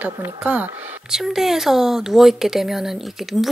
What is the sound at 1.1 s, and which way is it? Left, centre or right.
Speech, centre.